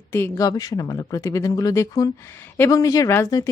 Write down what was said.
গবেষণামূলক প্রতিবেদনগুলো দেখুন এবং নিজের রাজনৈতিক।